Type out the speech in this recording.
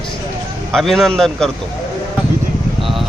अभिनंदन करतो.